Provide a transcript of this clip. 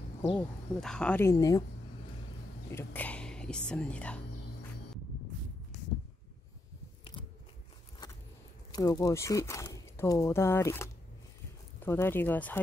오, 이거 다 알이 있네요. 이렇게 있습니다. 요것이 도다리가.